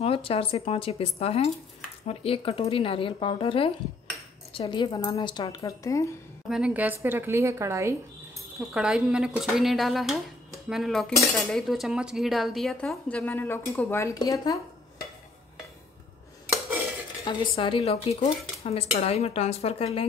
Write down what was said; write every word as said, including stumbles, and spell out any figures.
और चार से पाँच ये पिस्ता है और एक कटोरी नारियल पाउडर है। चलिए बनाना स्टार्ट करते हैं। मैंने गैस पे रख ली है कढ़ाई। तो कढ़ाई में मैंने कुछ भी नहीं डाला है। मैंने लौकी में पहले ही दो चम्मच घी डाल दिया था जब मैंने लौकी को बॉयल किया था। अब इस सारी लौकी को हम इस कढ़ाई में ट्रांसफ़र कर लेंगे।